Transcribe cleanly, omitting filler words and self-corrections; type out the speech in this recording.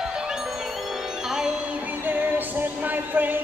I will be there, said my friend.